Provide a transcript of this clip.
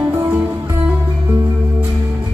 (no speech)